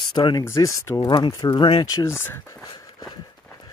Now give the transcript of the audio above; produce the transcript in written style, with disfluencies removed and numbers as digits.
Don't exist or run through ranches.